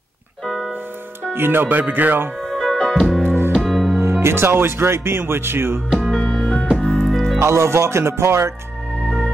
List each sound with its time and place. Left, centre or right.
0.5 s music: centre
1.3 s speech: right
2.5 s music: centre
3.3 s music: right
3.5 s music: centre
4.0 s speech: right
6.1 s music: centre
7.1 s music: centre
7.3 s speech: right